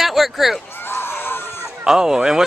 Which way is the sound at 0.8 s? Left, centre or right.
Left.